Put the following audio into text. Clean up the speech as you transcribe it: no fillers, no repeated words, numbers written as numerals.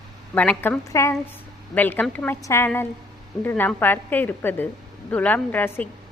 வணக்கம் friends, welcome to my channel. இன்று நாம் பார்க்க இருப்பது துலாம் ராசி.